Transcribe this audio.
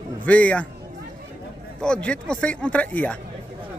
Oveia. Todo jeito você encontra aí, ó.